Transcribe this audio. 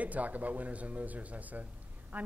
Talk about winners and losers, I said. I'm